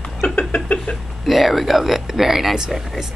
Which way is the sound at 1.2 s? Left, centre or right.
Centre.